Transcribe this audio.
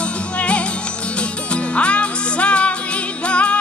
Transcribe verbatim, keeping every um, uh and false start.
Place. I'm sorry, darling.